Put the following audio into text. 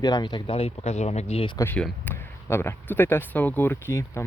Zbieram i tak dalej, pokażę wam, jak dzisiaj skosiłem. Dobra, tutaj też są ogórki, tam.